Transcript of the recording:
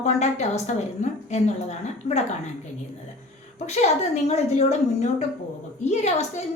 Contact അവസ്ഥ വരുന്നു എന്നുള്ളതാണ് ഇവിടെ കാണാൻ കഴിയുന്നത്. പക്ഷേ അത് നിങ്ങൾ ഇതിലൂടെ മുന്നോട്ട് പോകും. ഈ ഒരു അവസ്ഥയിൽ.